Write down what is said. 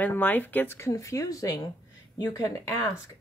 When life gets confusing, you can ask